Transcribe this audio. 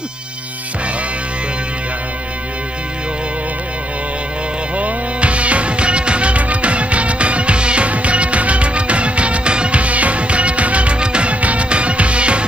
Up and down with your.